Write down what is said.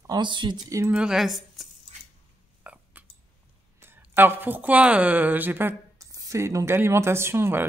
Ensuite, il me reste... Alors pourquoi j'ai pas fait donc alimentation, voilà,